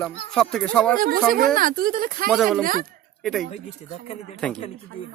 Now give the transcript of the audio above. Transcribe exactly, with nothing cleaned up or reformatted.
সব থেকে সবার সঙ্গে মজা করলাম খুব, এটাই। Thank you.